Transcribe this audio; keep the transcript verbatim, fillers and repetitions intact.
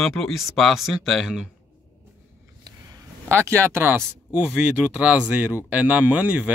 Amplo espaço interno. Aqui atrás, o vidro traseiro é na manivela.